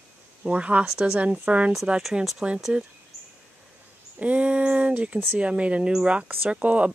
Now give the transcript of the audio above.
More hostas and ferns that I transplanted. And you can see I made a new rock circle.